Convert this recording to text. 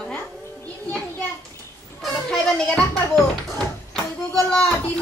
হ্যাঁ, ডিম নিয়ে আহিগা। খাইবার নিগে ডাক পারবো। তুই গুগল ডিম।